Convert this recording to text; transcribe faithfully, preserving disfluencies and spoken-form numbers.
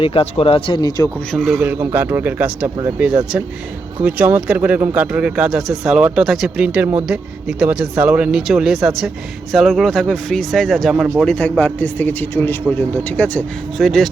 কাজ করা আছে, নিচেও খুব সুন্দর করে এরকম কাটওয়ার্কের কাজটা আপনারা পেয়ে যাচ্ছেন। খুবই চমৎকার করে এরকম কাটওয়ার্কের কাজ আছে। সালোয়ারটাও থাকছে প্রিন্টের মধ্যে, দেখতে পাচ্ছেন সালোয়ারের নিচেও লেস আছে। সালোয়ারগুলো থাকবে ফ্রি সাইজ, আর জামার বডি থাকবে আটত্রিশ থেকে ছিচল্লিশ পর্যন্ত, ঠিক আছে। সো এই ড্রেস।